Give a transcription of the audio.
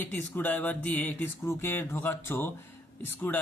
একটি স্ক্রুড্রাইভার দিয়ে একটি স্ক্রুকে ঢোকাচ্ছ, স্ক্রু।